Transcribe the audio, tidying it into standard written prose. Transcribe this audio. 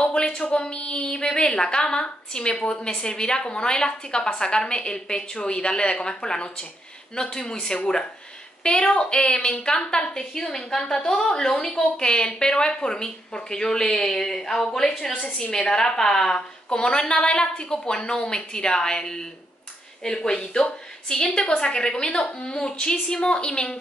Colecho con mi bebé en la cama, si me servirá, como no es elástica, para sacarme el pecho y darle de comer por la noche. No estoy muy segura. Pero me encanta el tejido, me encanta todo. Lo único que el pero es por mí, porque yo le hago colecho y no sé si me dará para... Como no es nada elástico, pues no me estira el cuellito. Siguiente cosa que recomiendo muchísimo y me